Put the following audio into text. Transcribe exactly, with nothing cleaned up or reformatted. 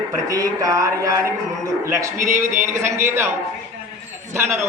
ప్రతి కార్యానికి ముందు లక్ష్మీదేవి దేనికి సంకేతం? ధన.